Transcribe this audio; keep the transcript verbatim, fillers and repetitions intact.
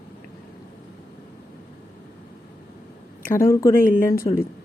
கடவுள் கூட இல்லைன்னு சொல்லி.